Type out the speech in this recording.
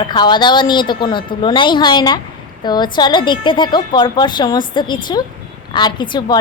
খাওয়া দাওয়া নিয়ে তো কোনো তুলনাই হয় না। তো চলো দেখতে থাকো পরপর সমস্ত কিছু, আর কিছু।